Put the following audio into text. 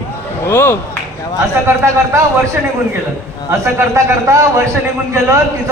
हो. असं करता करता वर्ष निघून गेलं. असं करता करता वर्ष निघून गेलं. तिचं.